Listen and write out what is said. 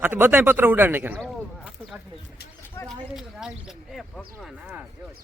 આ તો બધાય પત્ર ઉડાડ નાખ્યા.